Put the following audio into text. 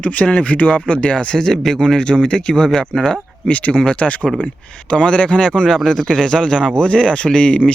YouTube চ্যানেলে video upload দেওয়া আছে যে বেগুনের জমিতে কিভাবে আপনারা মিষ্টি কুমড়া চাষ করবেন। তো আমাদের এখানে এখন আপনাদেরকে রেজাল্ট জানাবো যে আসলে।